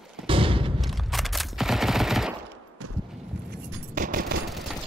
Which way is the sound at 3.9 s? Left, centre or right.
Right.